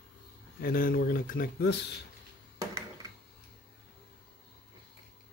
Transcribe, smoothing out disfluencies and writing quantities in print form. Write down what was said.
And then we're going to connect this.